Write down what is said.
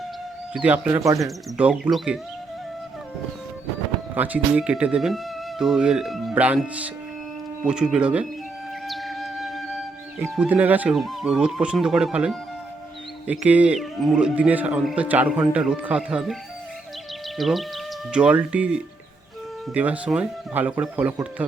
যদি আপনারা পারেন ডগগুলোকে কাঁচি দিয়ে কেটে দেবেন, তো এর ব্রাঞ্চ প্রচুর বেরোবে। এই পুদিনা গাছ রোদ পছন্দ করে ভালোই। একে দিনে অন্তত 4 ঘন্টা রোদ খাওয়াতে হবে এবং জলটি দেওয়ার সময় ভালো করে ফলো করতে হবে।